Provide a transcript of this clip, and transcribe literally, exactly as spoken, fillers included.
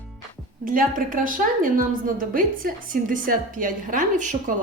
Для прикрашання нам знадобиться сімдесят п'ять грамів шоколаду.